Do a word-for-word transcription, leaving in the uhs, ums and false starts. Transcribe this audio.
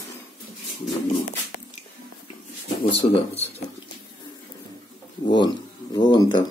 На дно. Вот сюда, вот сюда. Вон, вон там.